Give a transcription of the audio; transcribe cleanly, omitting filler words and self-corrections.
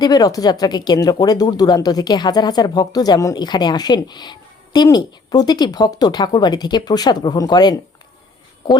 দেবের রথযাত্রাকে কেন্দ্র করে দূর দূরান্ত থেকে হাজার হাজার ভক্ত যেমন এখানে আসেন, তেমনি প্রতিটি ভক্ত ঠাকুরবাড়ি থেকে প্রসাদ গ্রহণ করেন।